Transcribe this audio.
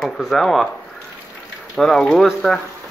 Confusão, ó. Dona Augusta.